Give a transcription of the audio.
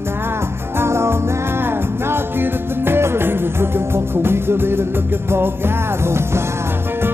Out all night, knocking at the neighbors. He was looking for Kawika, baby, looking for God. Oh, my.